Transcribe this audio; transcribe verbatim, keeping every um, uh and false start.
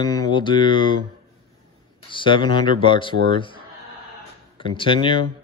And we'll do seven hundred bucks worth. Continue.